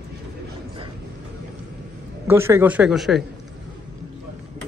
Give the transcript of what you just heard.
Go straight, go straight, go straight.